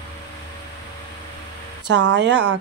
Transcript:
ചായ.